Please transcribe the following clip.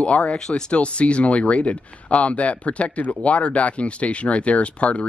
Are actually still seasonally rated. That protected water docking station right there is part of the